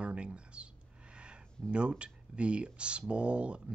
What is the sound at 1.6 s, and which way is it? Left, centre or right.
Speech, right.